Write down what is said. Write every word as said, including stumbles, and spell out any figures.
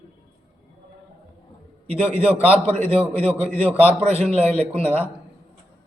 ఇదో ఇదో కార్పొరే ఇదో ఇదో ఇదో కార్పొరేషన్ లెక్కున్నదా?